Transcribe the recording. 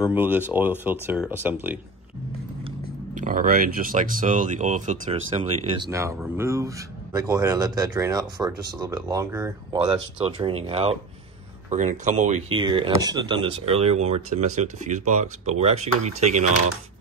Remove this oil filter assembly. All right, just like so, the oil filter assembly is now removed. I go ahead and let that drain out for just a little bit longer. While that's still draining out, we're gonna come over here, and I should have done this earlier when we're messing with the fuse box, but we're actually gonna be taking off.